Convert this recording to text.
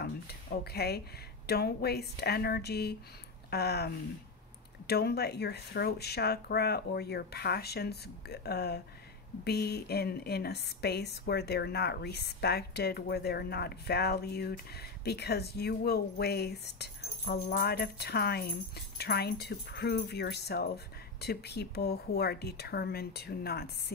Okay? Don't waste energy. Don't let your throat chakra or your passions be in a space where they're not respected, where they're not valued, because you will waste a lot of time trying to prove yourself to people who are determined to not see.